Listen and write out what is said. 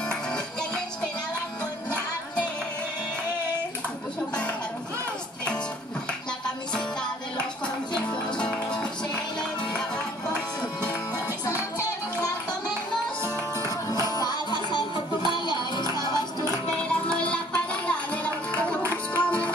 Y aquí esperaba contarte. Se puso un pantaloncito estrecho, la camiseta de los conciertos, después se le miraba el bolso, porque esa noche no está menos. Al pasar por tu calle, ahí estabas tú esperando en la parada del autobús.